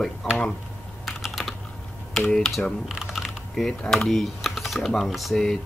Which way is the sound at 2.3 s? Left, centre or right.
Centre.